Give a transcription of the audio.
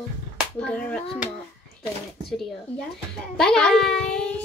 We're gonna wrap some up the next video. Yeah. Bye guys!